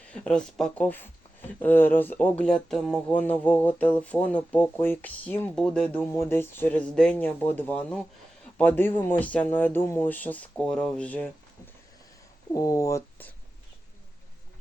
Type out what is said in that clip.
Огляд мого нового телефону Poco X7 буде, думаю, десь через день або два. Ну, подивимося, ну я думаю, що скоро вже. От.